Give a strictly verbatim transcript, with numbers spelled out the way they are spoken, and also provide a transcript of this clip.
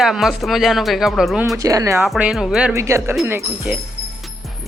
આ મસ્ત મજાનો કંઈક આપણો રૂમ છે અને આપણે એનો વેર વિગેર કરી નાખ્યું છે.